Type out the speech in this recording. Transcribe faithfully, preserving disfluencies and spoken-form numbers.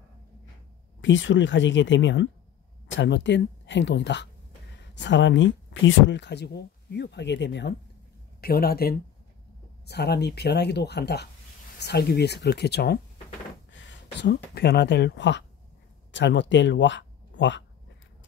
비수를 가지게 되면 잘못된 행동이다. 사람이 비수를 가지고 위협하게 되면 변화된 사람이 변하기도 한다. 살기 위해서 그렇겠죠. 그래서 변화될 화, 잘못될 와, 와.